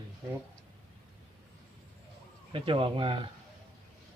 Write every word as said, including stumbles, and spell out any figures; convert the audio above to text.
ปุ๊บ ก็จะออกมา